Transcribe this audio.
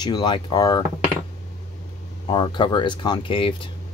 You like our cover is concaved.